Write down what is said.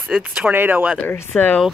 It's tornado weather, so.